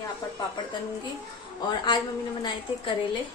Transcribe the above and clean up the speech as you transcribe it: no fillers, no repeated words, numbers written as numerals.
यहाँ पर पापड़ तलूंगी। और आज मम्मी ने बनाए थे करेले।